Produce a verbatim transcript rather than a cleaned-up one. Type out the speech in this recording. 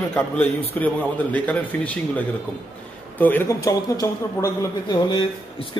কাঠগুলো ইউজ করি এবং আমাদের লেকারের ফিনিশিংগুলো কীরকম। তো এরকম চমৎকার চমৎকার প্রোডাক্টগুলো পেতে হলে।